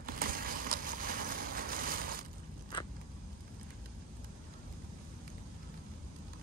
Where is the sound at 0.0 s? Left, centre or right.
Right.